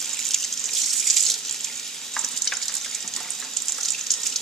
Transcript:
(no speech)